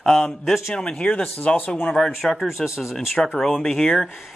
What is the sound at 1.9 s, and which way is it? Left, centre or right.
Speech, centre.